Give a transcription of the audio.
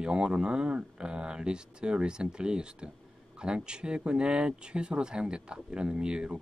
영어로는 least recently used, 가장 최근에 최소로 사용됐다 이런 의미로.